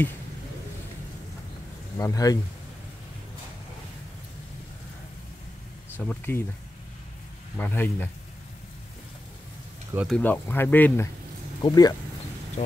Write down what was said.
Màn hình Smart key này, màn hình này, cửa tự động hai bên này, cốp điện.